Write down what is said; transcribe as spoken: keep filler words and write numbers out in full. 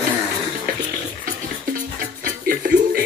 If you